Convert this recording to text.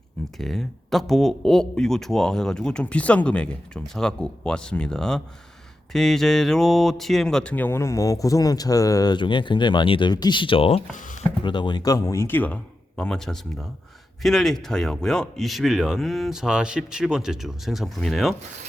이렇게 딱 보고 이거 좋아 해가지고 좀 비싼 금액에 좀 사갖고 왔습니다. P0 TM 같은 경우는 뭐 고성능 차 중에 굉장히 많이들 끼시죠. 그러다 보니까 뭐 인기가 만만치 않습니다. 피넬리 타이어고요. 21년 47번째 주 생산품이네요.